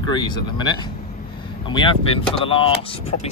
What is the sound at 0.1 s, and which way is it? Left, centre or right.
Speech, centre.